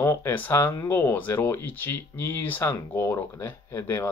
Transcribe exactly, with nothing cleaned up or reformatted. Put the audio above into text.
さんごーゼロいちにーさんごーろくね、電話。